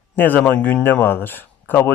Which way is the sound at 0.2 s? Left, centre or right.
Left.